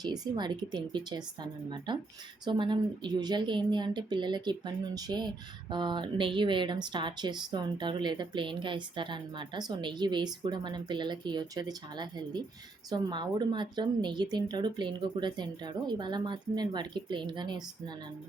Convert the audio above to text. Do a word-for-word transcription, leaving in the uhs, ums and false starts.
చేసి వాడికి తినిపించేస్తాను అనమాట. సో మనం యూజువల్గా ఏంది అంటే పిల్లలకి ఇప్పటి నుంచే నెయ్యి వేయడం స్టార్ట్ చేస్తూ ఉంటారు, లేదా ప్లెయిన్గా ఇస్తారనమాట. సో నెయ్యి వేసి కూడా మనం పిల్లలకి ఇవ్వచ్చు, అది చాలా హెల్దీ. సో మావాడు మాత్రం నెయ్యి తింటాడు, ప్లెయిన్గా కూడా తింటాడు. ఇవాళ మాత్రం నేను వాడికి ప్లెయిన్గానే ఇస్తున్నాను అనమాట.